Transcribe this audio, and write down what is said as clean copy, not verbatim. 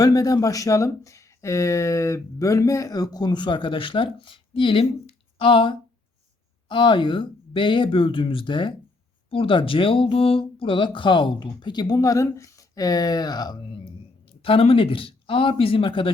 Bölmeden başlayalım. Bölme konusu arkadaşlar. Diyelim A'yı B'ye böldüğümüzde burada C oldu, burada K oldu. Peki bunların tanımı nedir? A bizim arkadaşlar.